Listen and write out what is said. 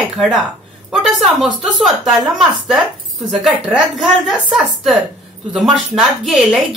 खडा. मोठा समजतो स्वतःला मास्तर, तुझं गटरात घाल जा सास्तर, तुझं मशनात गेलंय.